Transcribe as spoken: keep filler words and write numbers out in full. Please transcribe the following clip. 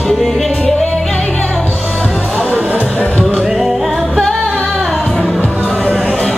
Yeah, yeah, yeah, yeah. Forever.